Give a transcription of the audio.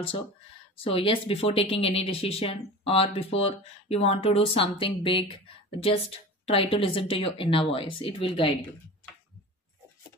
Also. So yes, before taking any decision or before you want to do something big, just try to listen to your inner voice. It will guide you.